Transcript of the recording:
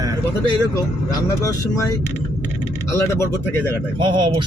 কথাটা এরকম, রান্না করার সময় আল্লাহ একটা বরকত থাকে এই জায়গাটায়। হ্যাঁ হ্যাঁ অবশ্যই।